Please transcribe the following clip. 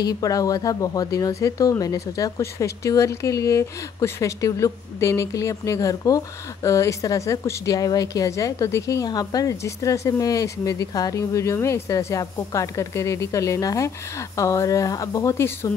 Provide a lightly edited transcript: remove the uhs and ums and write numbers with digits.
ही पड़ा हुआ था बहुत दिनों से, तो मैंने सोचा कुछ फेस्टिवल के लिए, कुछ फेस्टिव लुक देने के लिए अपने घर को इस तरह से कुछ DIY किया जाए। तो देखिए यहाँ पर जिस तरह से मैं इसमें दिखा रही हूँ वीडियो में, इस तरह से आपको काट करके रेडी कर लेना है और बहुत ही सुंदर।